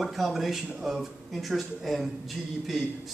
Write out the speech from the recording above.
What combination of interest and GDP